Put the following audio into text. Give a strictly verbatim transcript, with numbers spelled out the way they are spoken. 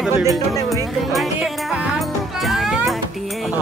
දෙන්න ඕනේ මේක.